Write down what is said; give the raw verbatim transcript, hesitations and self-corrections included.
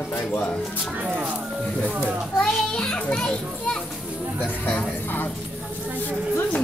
带我。我也要带一个。对。